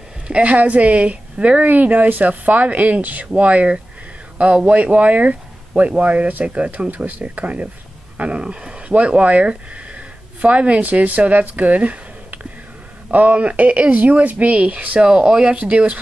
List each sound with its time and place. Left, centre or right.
0.3 s speech: right
15.0 s speech: right